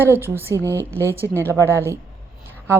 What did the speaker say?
చూసి లేచి నిలబడాలి. ఆ.